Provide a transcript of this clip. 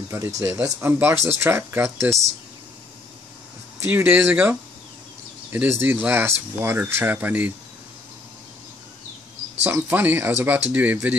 Everybody today. Let's unbox this trap. Got this a few days ago. It is the last water trap I need. Something funny, I was about to do a video.